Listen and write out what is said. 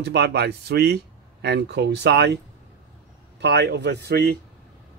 Multiplied by 3 and cosine pi over 3.